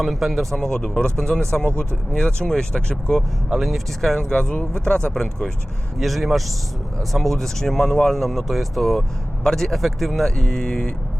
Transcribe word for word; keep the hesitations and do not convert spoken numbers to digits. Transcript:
Samym pędem samochodu. Rozpędzony samochód nie zatrzymuje się tak szybko, ale nie wciskając gazu wytraca prędkość. Jeżeli masz samochód ze skrzynią manualną, no to jest to bardziej efektywne i